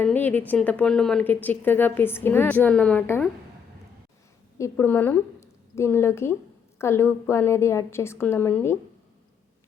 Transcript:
ఇది చింతపండు మనకి చిక్కగా పిసికిన గుజ్జు అన్నమాట. ఇప్పుడు మనం దీనిలోకి కల్లు ఉప్పు అనేది యాడ్ చేసుకుందామండి.